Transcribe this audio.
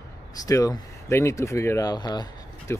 Still, they need to figure out how to